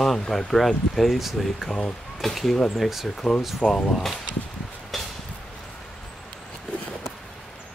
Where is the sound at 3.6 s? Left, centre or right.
Centre.